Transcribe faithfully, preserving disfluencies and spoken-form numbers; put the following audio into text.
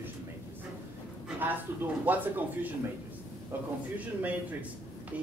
Matrix. Has to do, what's a confusion matrix? A confusion matrix.